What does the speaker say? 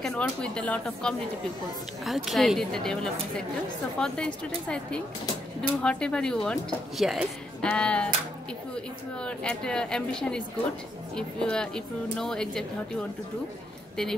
Can work with a lot of community people. So I did the development sector. So for the students, I think do whatever you want. Yes. If your ambition is good, if you know exactly what you want to do, then.